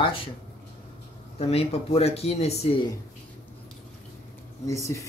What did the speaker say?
Também para pôr aqui nesse.